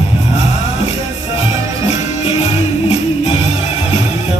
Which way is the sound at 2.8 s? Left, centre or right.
Left.